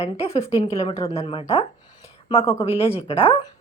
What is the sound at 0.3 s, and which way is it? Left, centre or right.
A woman's voice, left.